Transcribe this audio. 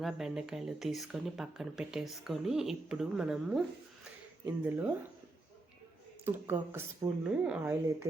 బెండకాయలు తీసుకొని పక్కన పెట్టేసుకొని ఇప్పుడు మనము ఇందులో ఇంకొక స్పూను ఆయిల్ అయితే.